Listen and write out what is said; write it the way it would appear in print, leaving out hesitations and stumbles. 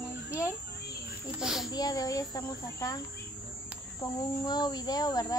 Muy bien. Y pues el día de hoy estamos acá con un nuevo video, ¿verdad?